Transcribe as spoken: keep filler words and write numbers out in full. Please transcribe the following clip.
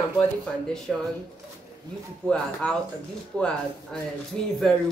And Body Foundation, you people are out, you people are uh, doing very.